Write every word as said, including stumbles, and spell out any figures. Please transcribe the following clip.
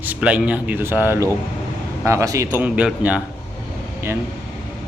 Spline niya dito sa loob. Ah, kasi itong belt niya, yan.